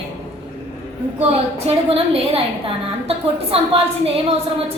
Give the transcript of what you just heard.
ఇంకో చెడు గుణం లేదు ఆయన తాన. అంత కొట్టి చంపాల్సింది ఏం అవసరం వచ్చింది?